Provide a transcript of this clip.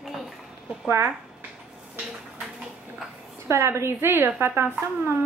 Oui. Pourquoi? Tu vas la briser, là. Fais attention, mon amour.